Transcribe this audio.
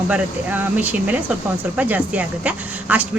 ಬರುತ್ತೆ. ಮಿಷಿನ್ ಮೇಲೆ ಸ್ವಲ್ಪ ಒಂದು ಸ್ವಲ್ಪ ಜಾಸ್ತಿ ಆಗುತ್ತೆ ಅಷ್ಟು.